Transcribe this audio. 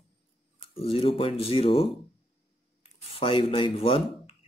0.0591.